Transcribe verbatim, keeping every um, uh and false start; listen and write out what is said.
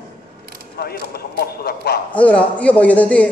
No, io non mi sono mosso da qua. Allora, io voglio da te.